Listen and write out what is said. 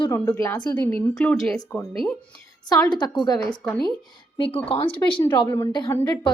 2 గ్లాసులు దీన్ని ఇంక్లూడ్ చేసుకోండి. సాల్ట్ తక్కువగా వేసుకొని మీకు కాన్స్టిపేషన్ ప్రాబ్లం ఉంటే 100%